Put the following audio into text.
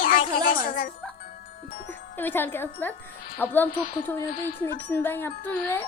Arkadaş olalım. Evet arkadaşlar. Ablam çok kötü oynadığı için hepsini ben yaptım ve